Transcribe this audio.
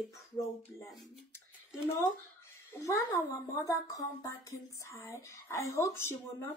Problem. You know, when our mother come back inside, I hope she will not.